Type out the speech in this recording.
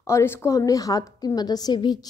और इसको हमने हाथ की मदद से भी।